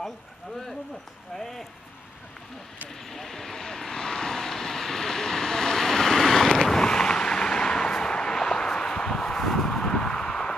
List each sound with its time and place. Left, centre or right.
1.3 s speech: centre
3.1 s vehicle: centre